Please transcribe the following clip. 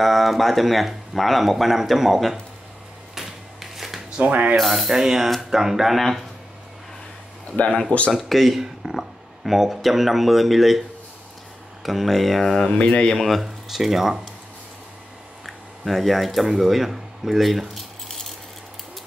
300 ngàn, mã là 135.1 nha. Số 2 là cái cần đa năng, đa năng của Sanki 150mm. Cần này mini mọi người, siêu nhỏ nè, dài 150 nè, mili nè.